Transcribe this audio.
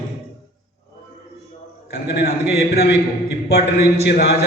కనుక నేను అందుకే చెప్పిన మీకు, ఇప్పటి నుంచి రాజా.